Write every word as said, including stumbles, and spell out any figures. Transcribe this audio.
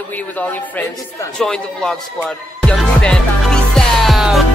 With all your friends. Join the Vlog Squad. You understand? Peace out.